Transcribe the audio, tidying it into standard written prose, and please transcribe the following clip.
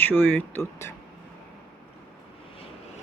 Чують тут.